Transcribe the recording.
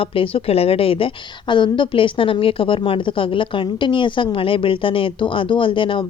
Place ಕೆಳಗಡೆ ಇದೆ. ಅದೊಂದು ಪ್ಲೇಸ್ನ ನಮಗೆ ಕವರ್ ಮಾಡೋದಕ್ಕಾಗಿಲ್ಲ. ಕಂಟಿನ್ಯೂಯಸ್ ಆಗಿ ಮಳೆ ಬೀಳ್ತಾನೆ ಇತ್ತು. ಅದು ಅಲ್ಲದೆ ನಾವು.